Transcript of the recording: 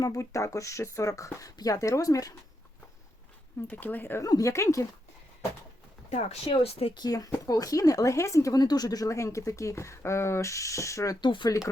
Мабуть, також 45 розмір. Такі ну, м'якенькі. Так, ще ось такі колхіни. Легесенькі, вони дуже-дуже легенькі такі туфлі.